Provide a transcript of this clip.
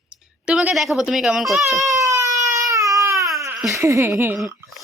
তোমাকে দেখাবো তুমি কেমন করছো।